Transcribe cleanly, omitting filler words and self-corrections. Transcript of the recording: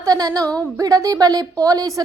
ಆತನನ್ನು ಬಿಡದಿ ಬಳಿ ಪೊಲೀಸರು.